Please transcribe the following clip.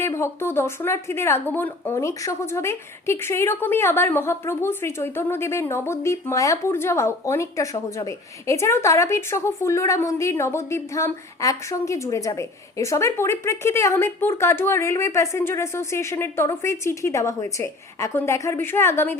ভক্ত দর্শনার্থীদের আগমন অনেক সহজ হবে। ঠিক সেই রকমই আবার মহাপ্রভু শ্রী চৈতন্যদেবের নবদ্বীপ মায়াপুর যাওয়াও অনেকটা সহজ হবে। এছাড়াও তারাপীঠ সহ ফুল্লরা মন্দির, নবদ্বীপ ধাম একসঙ্গে জুড়ে যাবে। এসবের পরিপ্রেক্ষিতে আহমেদপুর কাটোয়া রেলওয়ে প্যাসেঞ্জার অ্যাসোসিয়েশনের তরফে চিঠি দেওয়া হয়েছে। এখন দেখার বিষয় আগামী।